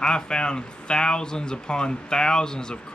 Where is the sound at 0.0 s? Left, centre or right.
Left.